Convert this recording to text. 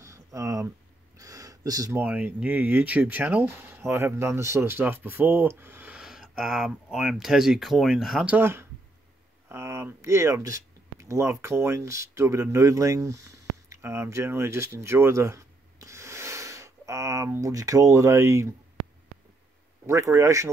This is my new YouTube channel. I haven't done this sort of stuff before. I am Tassie Coin Hunter. Yeah, I just love coins, do a bit of noodling. Generally just enjoy the, what do you call it, a recreational.